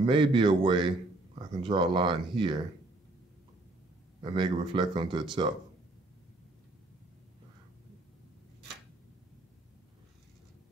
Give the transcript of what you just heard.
May be a way I can draw a line here and make it reflect onto itself.